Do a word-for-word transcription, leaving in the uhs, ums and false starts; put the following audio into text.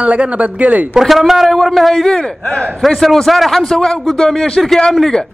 Laga nabadgelay. War kalamaanay, war ma haydiine, Ra'iisul Wasaare Xamse wuxuu guddoomiyey shirkii amniga.